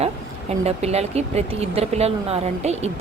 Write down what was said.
And పిల్లలకి ప్రతి ఇద్దరు పిల్లలు ఉన్నారంటే.